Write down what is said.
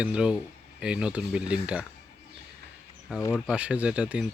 কেন্দ্র এই নতুন বিল্ডিংটা। আর ওর পাশে যেটা তিন।